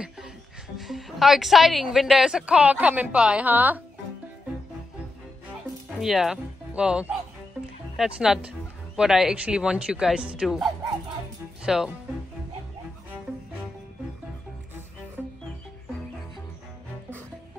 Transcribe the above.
How exciting when there's a car coming by, huh? Yeah, well, that's not what I actually want you guys to do. So.